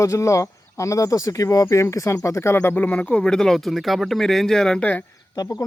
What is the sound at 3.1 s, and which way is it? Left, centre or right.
Speech, centre.